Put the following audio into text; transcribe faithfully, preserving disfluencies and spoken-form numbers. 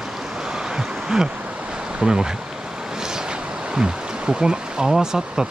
ごめんごめん。うん、ここの合わさった。